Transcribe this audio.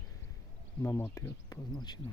На мапі от позначено.